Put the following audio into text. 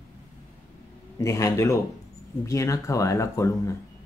Dejándolo bien acabada la columna.